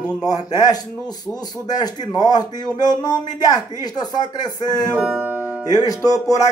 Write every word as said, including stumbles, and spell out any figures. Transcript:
No Nordeste, no Sul, Sudeste e Norte, o meu nome de artista só cresceu. Eu estou por aqui.